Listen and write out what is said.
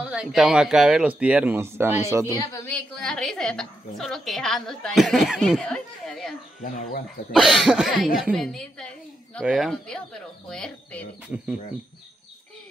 Estamos acá a ver los tiernos a nosotros. Pero mire, con una risa ya está solo quejando está ahí. Mire, ya no aguanta. Ay, qué penita. No como los viejos, pero fuerte.